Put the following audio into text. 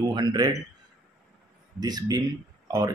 200 this beam, और।